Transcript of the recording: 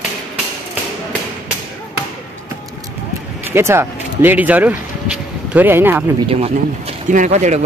के छ लेडिजहरू? थोरै होइन आफ्नो भिडियो भन्ने तिमीहरू कतिवटा।